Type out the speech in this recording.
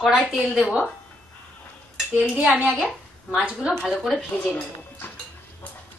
কড়াই তেল দেব। তেল দিয়ে আমি আগে মাছগুলো ভালো করে ভেজে নেব।